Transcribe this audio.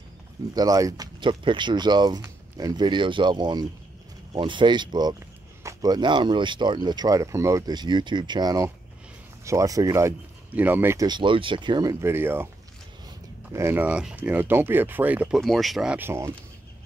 That I took pictures of and videos of on Facebook. But now I'm really starting to try to promote this YouTube channel. So I figured I'd, you know, make this load securement video. And, you know, don't be afraid to put more straps on.